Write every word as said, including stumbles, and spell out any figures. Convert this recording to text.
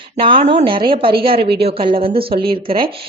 நானும் நிறைய பரிகார வீடியோக்களில் வந்து சொல்லியிருக்கிறேன்.